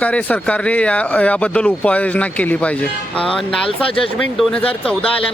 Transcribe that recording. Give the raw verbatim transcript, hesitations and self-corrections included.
प्रकारे सरकारने या याबद्दल उपाययोजना केली पाहिजे? अ, नालसा जजमेंट दोन हजार चौदा आल्या.